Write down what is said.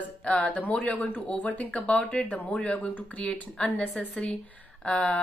The more you are going to overthink about it, the more you are going to create unnecessary